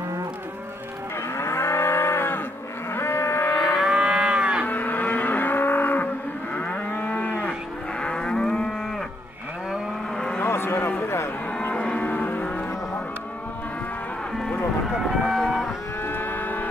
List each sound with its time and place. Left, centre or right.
1.3 s moo: left
2.9 s livestock: left
3.6 s livestock: centre
4.6 s livestock: left
6.5 s moo: left
8.0 s livestock: centre
10.1 s vehicle: centre
10.4 s a sound: left
11.7 s music: centre
15.0 s run: centre
16.1 s livestock: left